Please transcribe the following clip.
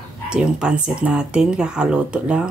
Ito yung pansit natin, kakaluto lang.